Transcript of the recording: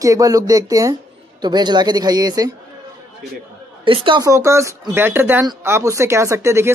एक बार लुक देखते हैं, तो भैया चला के दिखाइए इसे। ये देखो। इसका focus better than आप उससे कह सकते हैं। देखिए।